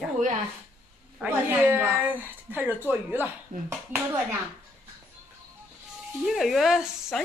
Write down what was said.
服务员。阿姨开始做鱼了。嗯，一个多少钱？一个月三。